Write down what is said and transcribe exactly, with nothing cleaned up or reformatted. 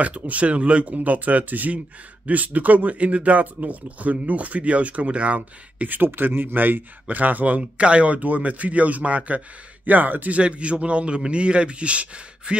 Echt ontzettend leuk om dat uh, te zien. Dus er komen inderdaad nog genoeg video's komen eraan. Ik stop er niet mee. We gaan gewoon keihard door met video's maken. Ja, het is eventjes op een andere manier. Eventjes via